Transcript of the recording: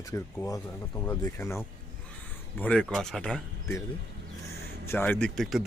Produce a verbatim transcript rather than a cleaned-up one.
আজকের কুয়াশাটা তোমরা দেখে নাও, ভোরের কুয়াশাটা, ঠিক আছে? চারিদিকটা একটু।